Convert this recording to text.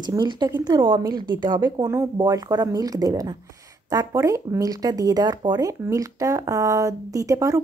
মিল্কটা কিন্তু র মিল্ক দিতে হবে, কোনো বয়েল করা মিল্ক দেবে না। তারপরে মিল্কটা দিয়ে দেওয়ার পরে মিল্কটা দিতে পারো।